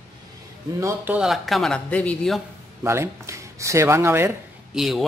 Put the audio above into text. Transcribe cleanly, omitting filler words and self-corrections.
No todas las cámaras de vídeo, ¿vale?, se van a ver igual.